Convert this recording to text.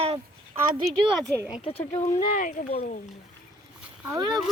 আর দুটো আছে, একটা ছোট বুংড়া, একটা বড় বুংড়া। আমরা।